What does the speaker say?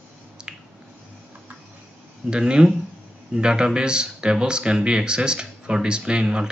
The new database tables can be accessed for display in